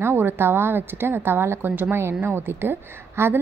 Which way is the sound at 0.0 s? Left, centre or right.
Right.